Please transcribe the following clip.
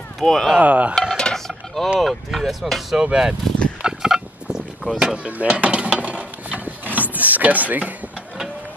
Boy, oh. Oh, dude, that smells so bad. Let's get close up in there. It's disgusting.